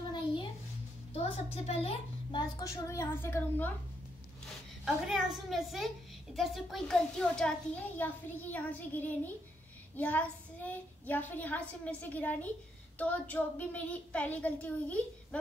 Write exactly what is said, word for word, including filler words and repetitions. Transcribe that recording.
बनाई है। तो सबसे पहले मैं इसको शुरू यहाँ से करूँगा। अगर यहाँ से मेरे से इधर से कोई गलती हो जाती है या फिर ये यहाँ से गिरे नहीं, यहाँ से या फिर यहाँ से मेरे से गिरा नहीं, तो जो भी मेरी पहली गलती होगी मैं।